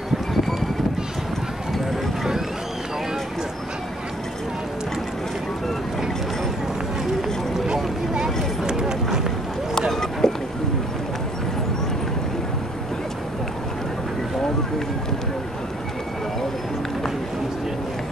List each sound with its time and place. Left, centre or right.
7.6 s vehicle: right
8.6 s run: right
10.2 s boat: centre